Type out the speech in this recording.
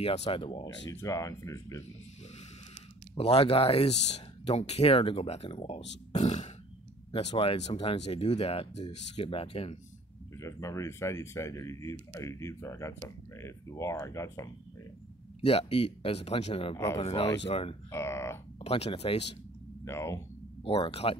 Outside the walls. Yeah, he's got unfinished business. A lot of guys don't care to go back in the walls. That's why sometimes they do that to just get back in. Just remember he said, are you deep, sir? I got something for you. If you are, I got something for you. Yeah, eat as a punch in the bump on the nose or a punch in the face. No. Or a cut.